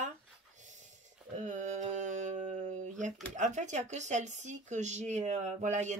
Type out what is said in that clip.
En fait, il n'y a que celle-ci que j'ai. Voilà, il y en